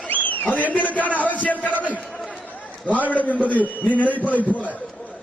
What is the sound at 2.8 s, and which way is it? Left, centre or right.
A man's voice, left.